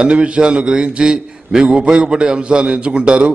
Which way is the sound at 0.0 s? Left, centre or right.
Right.